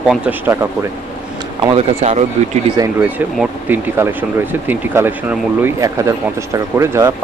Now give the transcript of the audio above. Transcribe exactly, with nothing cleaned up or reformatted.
পঞ্চাশ টাকা করে। আমাদের কাছে আরও দুইটি ডিজাইন রয়েছে, মোট তিনটি কালেকশন রয়েছে। তিনটি কালেকশনের মূল্যই এক হাজার পঞ্চাশ টাকা করে। যারা।